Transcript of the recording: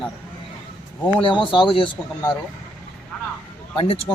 భూములేమో సాగు చేసుకుంటున్నారు, పండించుకుంటున్నారు.